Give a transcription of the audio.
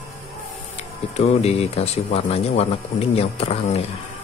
Itu dikasih warnanya warna kuning yang terang ya.